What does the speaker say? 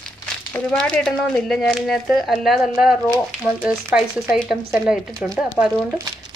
ഒരുപാട് ഇടണമെന്നില്ല, ഞാനിതിനകത്ത് അല്ലാതുള്ള raw spices items എല്ലാം ഇട്ടിട്ടുണ്ട്. അപ്പോൾ അതുകൊണ്ട്